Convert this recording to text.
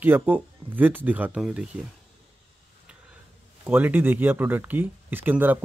कि आपको विड्थ दिखाता हूँ, ये देखिए क्वालिटी देखिए आप प्रोडक्ट की। इसके अंदर आपको।